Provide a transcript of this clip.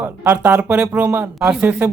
আর তারপরে প্রমাণ, আর শেষে।